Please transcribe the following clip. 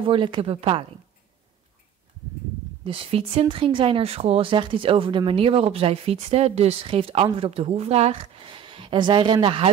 Woordelijke bepaling. Dus fietsend ging zij naar school, zegt iets over de manier waarop zij fietste, dus geeft antwoord op de hoe-vraag. En zij rende.